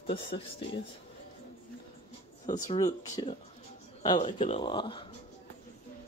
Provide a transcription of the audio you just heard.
The 60s. So it's really cute. I like it a lot.